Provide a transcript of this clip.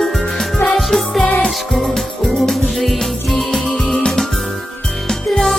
Першу стежку у житті.